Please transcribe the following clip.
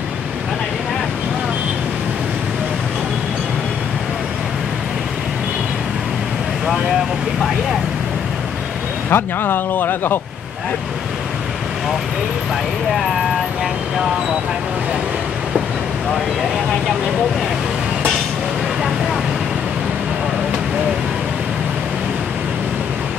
Ở này đi ha. Rồi 1,7 kg nè. Hết nhỏ hơn luôn rồi đó cô. Đấy. 1,7 kg nhân cho 120 nè. Rồi em 204 nè.